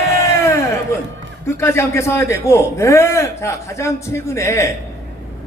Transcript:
여러분, 끝까지 함께 싸워야 되고. 네. 자, 가장 최근에.